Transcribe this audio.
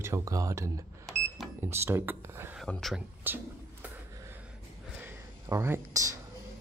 Hotel Garden in Stoke-on-Trent. Alright.